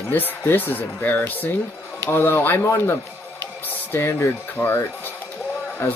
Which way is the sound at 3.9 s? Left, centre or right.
Left.